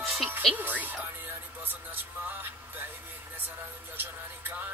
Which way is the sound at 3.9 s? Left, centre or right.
Right.